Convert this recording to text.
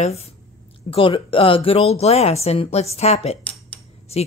Of good old glass, and let's tap it so you